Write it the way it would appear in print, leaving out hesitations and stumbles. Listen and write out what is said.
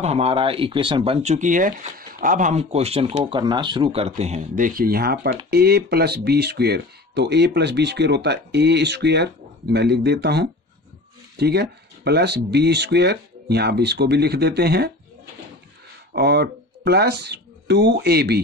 हमारा इक्वेशन बन चुकी है। अब हम क्वेश्चन को करना शुरू करते हैं। देखिए यहाँ पर a plus B square, तो a plus B square होता है ए स्क्वायर, मैं लिख देता हूँ, ठीक है, plus B square, यहाँ भी इसको भी लिख देते हैं, और प्लस 2ab।